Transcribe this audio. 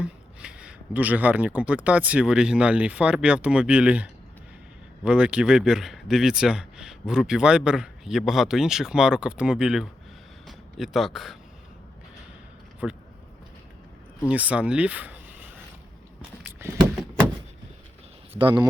Дуже гарні комплектації в оригінальній фарбі автомобілі. Великий вибір. Дивіться в групі Viber. Є багато інших марок автомобілів. І так, Nissan Leaf. В даному